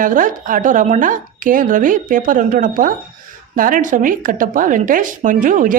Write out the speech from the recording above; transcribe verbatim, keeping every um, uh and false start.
Nagaraj, auto Ramanna, K N Ravi, paper Venkataramannappa, Narayanaswamy, Kattappa, Venkatesh, Manju, Vijay.